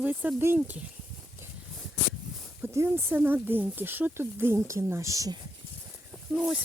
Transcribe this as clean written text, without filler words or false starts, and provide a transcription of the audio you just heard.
Дивиться диньки. Подивимося на диньки. Що тут диньки наші? Ну, ось.